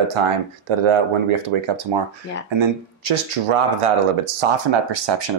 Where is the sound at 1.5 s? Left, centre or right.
Right.